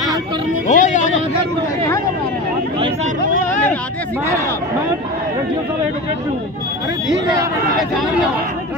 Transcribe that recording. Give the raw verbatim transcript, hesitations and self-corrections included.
हो। मैं एसडीएम साहब एडवोकेट भी हूँ। अरे ठीक है।